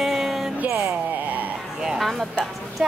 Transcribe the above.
Yeah. I'm about to